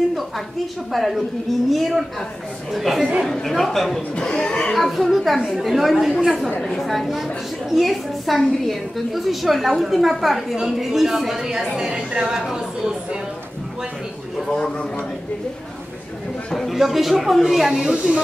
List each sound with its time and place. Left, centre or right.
0.9 s a woman's voice: centre
4.1 s speech: centre
4.7 s a woman's voice: centre
14.5 s speech: centre
16.7 s a woman's voice: centre
17.9 s speech: right